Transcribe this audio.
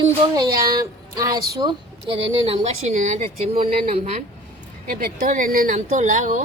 বহেয়া আহেসু, এরে নেনাম গাছি নেনা দেখছি, মোর নেনামহান। এপেত্ত এরে নেনাম তোলাগো।